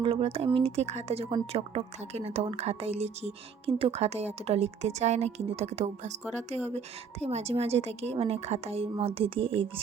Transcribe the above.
বলো তো, এমনিতে খাতা যখন চকটক থাকে না তখন খাতায় লিখি, কিন্তু খাতায় এতটা লিখতে চায় না, কিন্তু তাকে তো অভ্যাস করাতে হবে। তাই মাঝে মাঝে তাকে মানে খাতায় মধ্যে দিয়ে ABC।